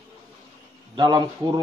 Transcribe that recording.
Dalam kurung.